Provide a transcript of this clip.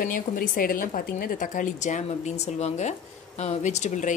கன்னியாகுமரி சைடெல்லாம் பார்த்தீங்கன்னா இது தக்காளி ஜாம் அப்படின்னு சொல்லுவாங்க. வெஜிடபிள்.